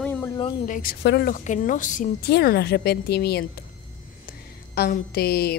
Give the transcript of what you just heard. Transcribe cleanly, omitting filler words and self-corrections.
Y Longlegs fueron los que no sintieron arrepentimiento ante